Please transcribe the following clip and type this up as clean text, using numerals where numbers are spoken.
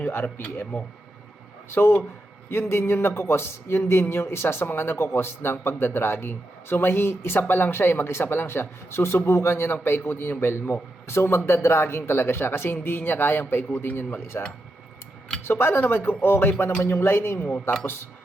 Yung RPM mo. So, yun din yung nagko-cause, yun din yung isa sa mga nagko-cause ng pagdadragging. So, isa pa lang siya eh, mag-isa pa lang siya, susubukan niya ng paikutin yung bell mo. So, magdadragging talaga siya kasi hindi niya kayang paikutin yun mag-isa. So, paano naman kung okay pa naman yung lining mo, tapos